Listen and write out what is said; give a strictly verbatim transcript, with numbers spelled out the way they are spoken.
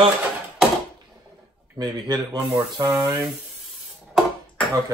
Up. Maybe hit it one more time. Okay.